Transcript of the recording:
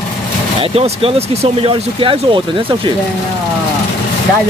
É, tem umas canas que são melhores do que as outras, né, seu Chico? Tem a